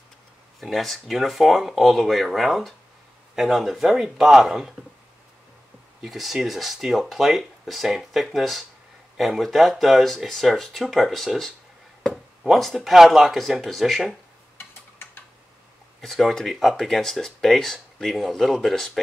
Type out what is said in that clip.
And that's uniform all the way around. And on the very bottom, you can see there's a steel plate, the same thickness. And what that does, it serves two purposes. Once the padlock is in position, it's going to be up against this base, leaving a little bit of space.